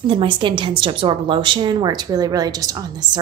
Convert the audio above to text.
Then my skin tends to absorb lotion where it's really, really just on the